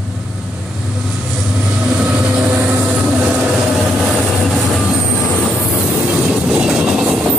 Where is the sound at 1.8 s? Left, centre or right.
Centre.